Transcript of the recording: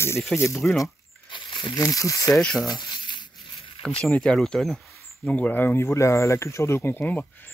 Les feuilles, elles brûlent, hein. Elles deviennent toutes sèches, comme si on était à l'automne. Donc voilà, au niveau de la culture de concombre.